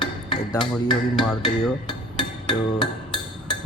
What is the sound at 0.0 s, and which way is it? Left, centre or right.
Dishes, centre.